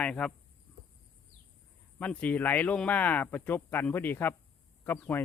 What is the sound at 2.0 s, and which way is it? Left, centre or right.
Speech, centre.